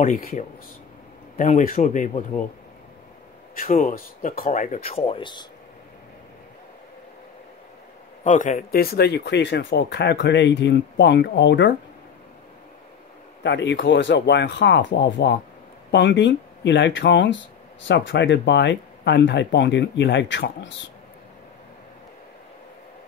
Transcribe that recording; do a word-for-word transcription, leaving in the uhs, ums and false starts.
Molecules. Then we should be able to choose the correct choice. Okay, this is the equation for calculating bond order. That equals one half of uh, bonding electrons subtracted by anti-bonding electrons.